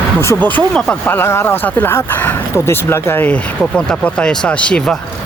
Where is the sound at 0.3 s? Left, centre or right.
Left.